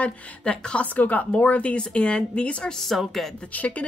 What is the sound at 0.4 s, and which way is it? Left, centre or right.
Speech, left.